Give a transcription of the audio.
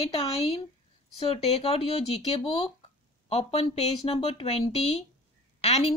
Time. So take out your GK book, open page number 20, animal.